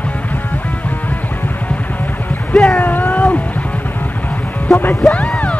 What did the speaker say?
Down! Comenzó!